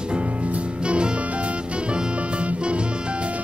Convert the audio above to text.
(no speech)